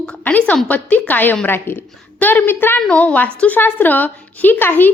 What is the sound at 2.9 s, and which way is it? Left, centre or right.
A woman's voice, left.